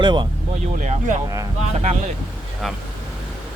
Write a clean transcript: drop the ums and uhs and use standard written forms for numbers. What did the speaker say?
เลยบ่ บ่อยู่แล้วเขาสนั่นเลย ครับ